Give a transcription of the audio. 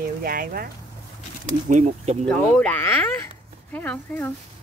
Nhiều dài quá. Nguyên một chùm luôn. Trời ơi đã. Thấy không? Thấy không?